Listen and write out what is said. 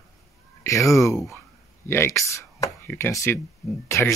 Ew, yikes. You can see there's